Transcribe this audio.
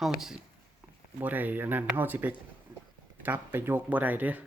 เฮาสิบ่ได้อันนั้นเฮาสิไปจับไปยกบ่ได้เด้